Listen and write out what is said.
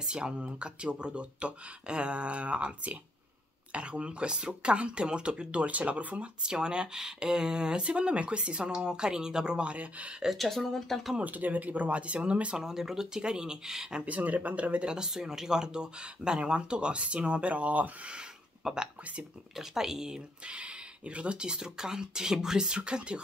Sia un cattivo prodotto, anzi era comunque struccante, molto più dolce la profumazione. Secondo me questi sono carini da provare, cioè sono contenta molto di averli provati, secondo me sono dei prodotti carini, bisognerebbe andare a vedere adesso, io non ricordo bene quanto costino, però vabbè, questi in realtà i prodotti struccanti, i burri struccanti.